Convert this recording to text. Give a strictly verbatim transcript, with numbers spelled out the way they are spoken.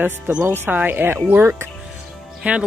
That's the Most High at work, handling.